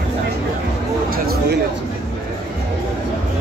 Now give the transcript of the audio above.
Ich hab's vorhin nicht.